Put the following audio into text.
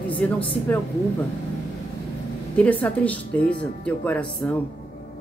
Dizer, não se preocupa. Tira essa tristeza do teu coração.